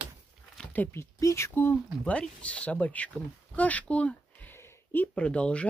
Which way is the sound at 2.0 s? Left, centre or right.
Left.